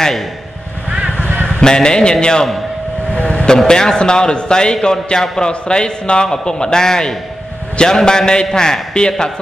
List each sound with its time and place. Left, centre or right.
1.6 s a man's voice: centre